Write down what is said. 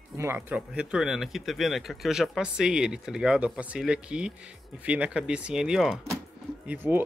Vamos lá, tropa. Retornando aqui, tá vendo? Que aqui eu já passei ele, tá ligado? Eu passei ele aqui, enfiei na cabecinha ali, ó. E vou